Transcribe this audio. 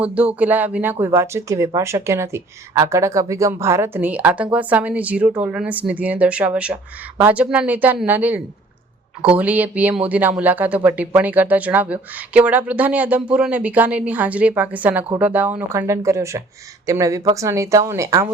મુદ્દો ઉકેલાયા વિના કોઈ વાતચીત કે વેપાર શક્ય નથી. આ કડક અભિગમ ભારતની આતંકવાદ સામેની ઝીરો ટોલરન્સ નીતિને દર્શાવે છે. ભાજપના નેતા નલિન કોહલીએ પીએમ મોદીના મુલાકાતો પર ટિપ્પણી કરતા જણાવ્યું કે વડાપ્રધાને આદમપુર અને બિકાનેરની હાજરીએ પાકિસ્તાનના ખોટા દાવાઓનું ખંડન કર્યો છે. તેમણે વિપક્ષના નેતાઓને આ